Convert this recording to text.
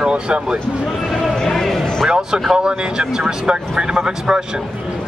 Assembly. We also call on Egypt to respect freedom of expression.